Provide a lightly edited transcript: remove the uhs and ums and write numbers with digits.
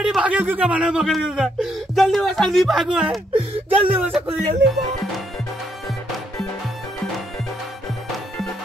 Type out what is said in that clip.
भागे क्यों क्या माना मगर जल्दी बस, जल्दी भागो है, जल्दी बस, जल्दी।